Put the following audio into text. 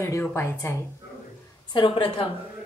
Video पाहायचा आहे. सर्वप्रथम.